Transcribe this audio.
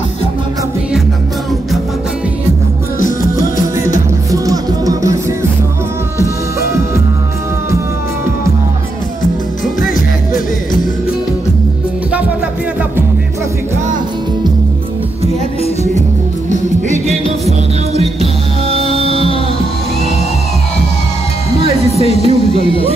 Tapa, tapinha, tapão, tapa, tapinha, tapão. Quando deitar na sua cama vai ser só. Não tem jeito, bebê. Tapa, tapinha, tapão, vem pra ficar. E é desse jeito. E quem gostou não gritar. Mais de 100 mil visualizações.